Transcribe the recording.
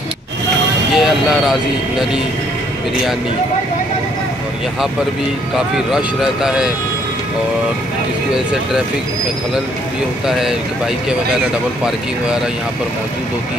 ये अल्लाह राज़ी नली बिरयानी, और यहाँ पर भी काफ़ी रश रहता है और जिसकी वजह से ट्रैफिक में खलल भी होता है। बाइकें वगैरह डबल पार्किंग वगैरह यहाँ पर मौजूद होती।